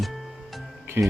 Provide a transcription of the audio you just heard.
โอเค